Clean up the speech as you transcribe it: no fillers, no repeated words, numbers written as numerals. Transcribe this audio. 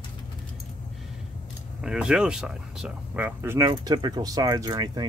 Here's the other side. So, well, there's no typical sides or anything.